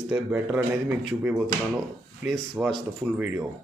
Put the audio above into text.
Better అనేది మీకు చూపించబోతున్నాను. Please watch the full video.